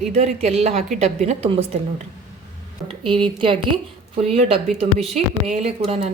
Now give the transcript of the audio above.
ಇದೇ ರೀತಿ ಎಲ್ಲ ಹಾಕಿ ಡಬ್ಬಿನ ತುಂಬಿಸ್ತೇನೆ ನೋಡಿರಿ. ಈ ರೀತಿಯಾಗಿ ಫುಲ್ ಡಬ್ಬಿ ತುಂಬಿಸಿ ಮೇಲೆ ಕೂಡ ನಾನು.